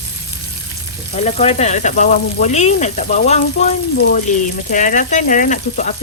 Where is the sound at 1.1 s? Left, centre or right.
Centre.